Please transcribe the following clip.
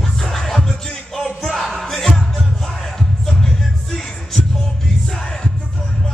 I'm the king of rap, there is none higher. Sucker MCs should call me sire.